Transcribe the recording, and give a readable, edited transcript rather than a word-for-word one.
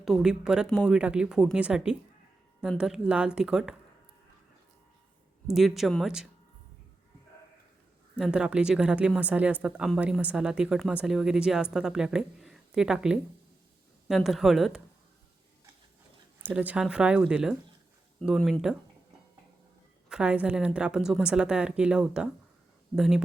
थोडी परत मोहरी टाकली फोडणीसाठी. नंतर लाल तिखट 1.5 चम्मच. नंतर आपले जे घरातले मसाले असतात, अंबारी मसाला, तिखट मसाले वगैरे जे असतात आपल्याकडे ते टाकले. नंतर हळद, त्याला छान फ्राय होऊ दिलं 2 मिनटं. फ्राय झाल्यानंतर आपण जो मसाला तयार केला होता, धनी.